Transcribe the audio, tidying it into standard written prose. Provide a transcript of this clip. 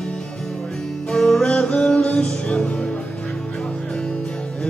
For a revolution.